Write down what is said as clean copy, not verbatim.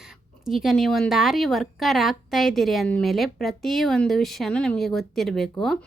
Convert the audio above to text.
ಈಗ ನೀವೊಂದು ಆರಿ ವರ್ಕರ್ ಆಗ್ತಾಯಿದ್ದೀರಿ ಅಂದಮೇಲೆ ಪ್ರತಿಯೊಂದು ವಿಷಯನೂ ನಮಗೆ ಗೊತ್ತಿರಬೇಕು.